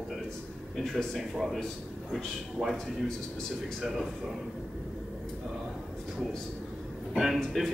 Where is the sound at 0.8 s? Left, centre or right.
Centre.